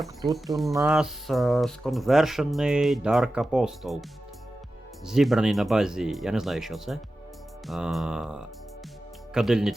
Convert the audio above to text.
Тут у нас сконвершений Dark Apostle. Зібраний на базі, я не знаю, що це. Кадильниці.